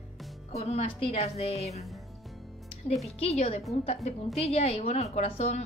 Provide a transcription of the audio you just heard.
Con unas tiras de piquillo, de puntilla, y bueno, el corazón.